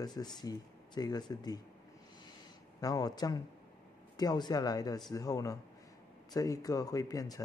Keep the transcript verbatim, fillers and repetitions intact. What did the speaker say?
是 C，这个是 D。然后我这样掉下来的时候呢，这一个会变成。